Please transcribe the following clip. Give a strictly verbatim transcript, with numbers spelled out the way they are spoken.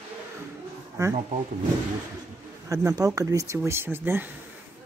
А? Одна палка двести восемьдесят. Одна палка двести восемьдесят, да?